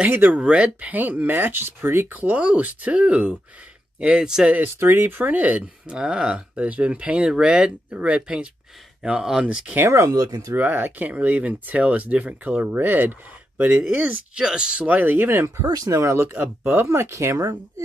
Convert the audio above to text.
Hey, the red paint matches pretty close, too. It's 3D printed. But it's been painted red. The red paint's, you know, on this camera I'm looking through, I can't really even tell it's different color red. But it is just slightly, even in person though, when I look above my camera,